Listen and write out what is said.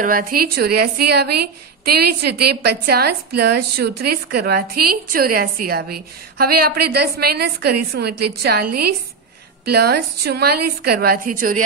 કરવાથી 84 આવે. તેવી જ રીતે 50 પ્લસ 34 કરવાથી 84 આવે. હવે આપણે 10 માઇનસ કરીશું એટલે 40 પ્લસ 44 કરવાથી 84.